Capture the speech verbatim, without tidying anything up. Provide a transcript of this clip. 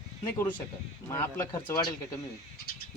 नाही करू शकत. मग आपला खर्च वाढेल का कमी होईल?